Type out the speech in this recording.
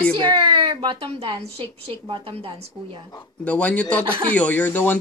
What's your bottom dance? Shake, shake bottom dance, kuya. The one you taught Akio, you're the one.